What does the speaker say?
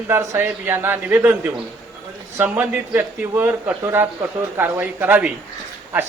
तहसीलदार साहेब यांना निवेदन देऊन संबंधित व्यक्तीवर कठोरात कठोर कारवाई करावी.